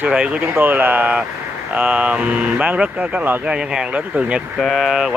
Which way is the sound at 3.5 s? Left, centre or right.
Centre.